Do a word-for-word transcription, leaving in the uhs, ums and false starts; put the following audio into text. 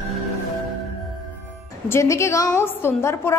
जिंद के गांव सुंदरपुरा।